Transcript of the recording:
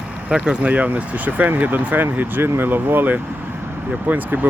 Також в наявності шифенги, донфенги, джин, миловоли, японські.